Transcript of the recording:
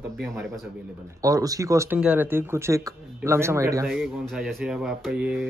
तब भी हमारे पास अवेलेबल है। और उसकी कॉस्टिंग क्या रहती है, कुछ एक lump sum idea है कि कौन सा, जैसे अब आपका ये।